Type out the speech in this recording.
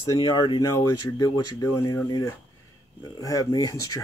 Then you already know what you're doing. You don't need to have me instruct.